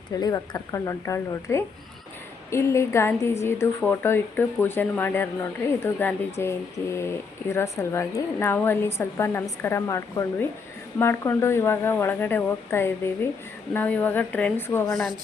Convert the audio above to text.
ಅಂತೇಳಿ ಇವಾಗ ಕರ್ಕೊಂಡು ಹೊಂಟಾಳೆ ನೋಡ್ರಿ. ಇಲ್ಲಿ ಗಾಂಧೀಜಿದು ಫೋಟೋ ಇಟ್ಟು ಪೂಜೆನ ಮಾಡ್ಯಾರ ನೋಡ್ರಿ. ಇದು ಗಾಂಧಿ ಜಯಂತಿ ಇರೋ ಸಲುವಾಗಿ ನಾವು ಅಲ್ಲಿ ಸ್ವಲ್ಪ ನಮಸ್ಕಾರ ಮಾಡ್ಕೊಂಡ್ವಿ. ಮಾಡಿಕೊಂಡು ಇವಾಗ ಒಳಗಡೆ ಹೋಗ್ತಾ ಇದ್ದೀವಿ. ನಾವು ಇವಾಗ ಟ್ರೆಂಡ್ಸ್ಗೆ ಹೋಗೋಣ ಅಂತ.